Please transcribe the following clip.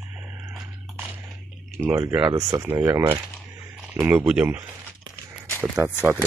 0 градусов, наверное. Но мы будем пытаться.